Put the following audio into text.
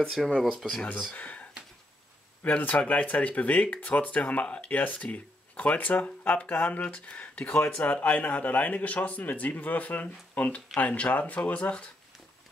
Erzähl mal, was passiert ist. Wir haben sie zwar gleichzeitig bewegt, trotzdem haben wir erst die Kreuzer abgehandelt. Die Kreuzer einer hat alleine geschossen mit 7 Würfeln und einen Schaden verursacht.